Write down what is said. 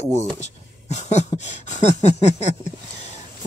Woods.